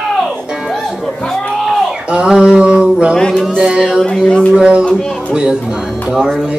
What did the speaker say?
Oh, rolling down the road with my darling.